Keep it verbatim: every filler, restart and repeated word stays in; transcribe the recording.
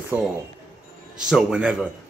Thor. So whenever